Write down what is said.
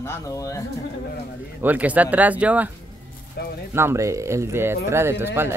O el que está atrás, Jova. No, hombre, el de atrás de tu espalda.